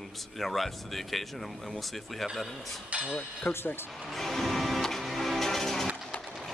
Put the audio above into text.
Rise to the occasion, and we'll see if we have that in us. All right. Coach, thanks.